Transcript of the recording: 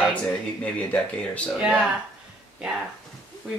I'd say maybe a decade or so. Yeah. We